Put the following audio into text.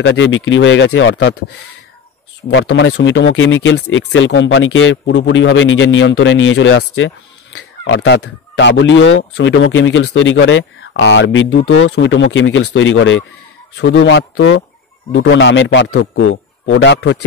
কাছে বিক্রি হয়ে গেছে। অর্থাৎ বর্তমানে সুমিটোমো কেমিক্যালস এক্সেল কোম্পানিকে পুরোপুরিভাবে নিজের নিয়ন্ত্রণে নিয়ে চলে আসছে। অর্থাৎ টাবলিও সুমিটোমো কেমিক্যালস তৈরি করে আর বিদ্যুৎও সুমিটোমো কেমিক্যালস তৈরি করে, শুধুমাত্র দুটো নামের পার্থক্য। প্রোডাক্ট হচ্ছে।